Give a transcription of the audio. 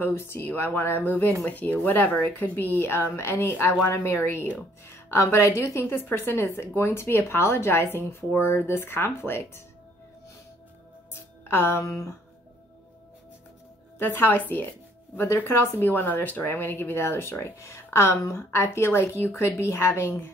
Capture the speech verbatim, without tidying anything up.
To you. I want to move in with you, whatever. It could be um, any, I want to marry you. Um, but I do think this person is going to be apologizing for this conflict. Um, that's how I see it. But there could also be one other story. I'm going to give you the other story. Um, I feel like you could be having